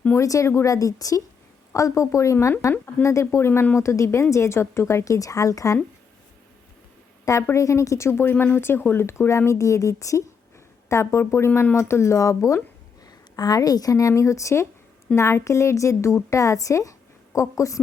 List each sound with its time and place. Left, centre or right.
0.1 s a woman's voice: left
7.5 s a woman's voice: left
13.1 s a woman's voice: left
14.1 s a woman's voice: left